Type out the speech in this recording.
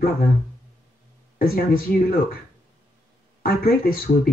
Brother. As young as you look. I pray this will be.